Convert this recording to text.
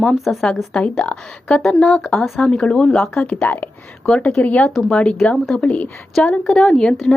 ಮಾಂಸ ಸಾಗಿಸ್ತಾ ಇದ್ದ ಖತರ್ನಾಕ್ ಆಸಾಮಿಗಳು ಲಾಕ್ ಆಗಿದ್ದಾರೆ. ಕೊರಟಗೆರೆಯ ತುಂಬಾಡಿ ಗ್ರಾಮದ ಬಳಿ ಚಾಲಕನ ನಿಯಂತ್ರಣ